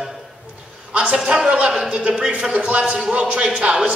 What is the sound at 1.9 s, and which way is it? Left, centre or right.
A man's voice, right.